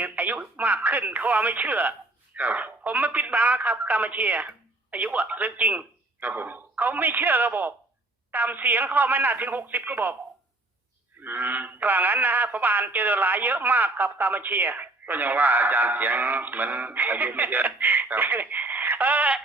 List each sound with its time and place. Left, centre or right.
0.0 s a man's voice: right
11.2 s a man's voice: right